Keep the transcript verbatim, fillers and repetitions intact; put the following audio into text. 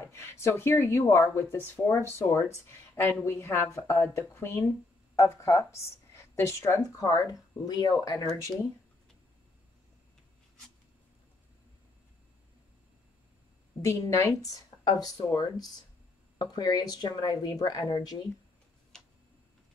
So here you are with this Four of Swords, and we have uh, the Queen of Cups, the Strength card, Leo energy, the Knight of Swords, Aquarius, Gemini, Libra energy,